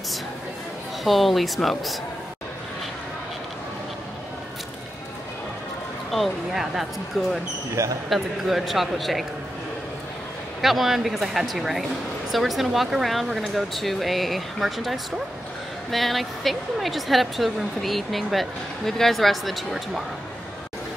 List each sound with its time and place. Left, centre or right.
1.0 s speech: centre
6.1 s speech: centre
7.7 s speech: right
8.1 s speech: centre
10.6 s speech: centre